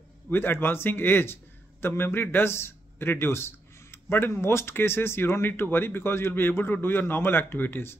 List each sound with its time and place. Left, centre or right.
0.3 s a man's voice: left